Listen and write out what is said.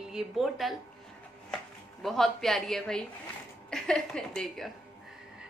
ये बोतल बहुत प्यारी है भाई। देखो।